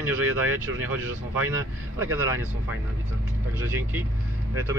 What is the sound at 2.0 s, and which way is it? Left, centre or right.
Speech, centre.